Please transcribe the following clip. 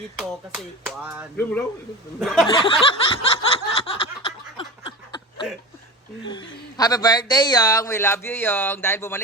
Dito kasi kwan. Happy birthday, Yong! We love you, Yong! Dahil bumalik.